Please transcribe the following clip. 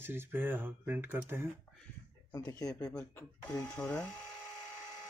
Series पे है, हम प्रिंट करते हैं। अब देखिए पेपर प्रिंट हो रहा है।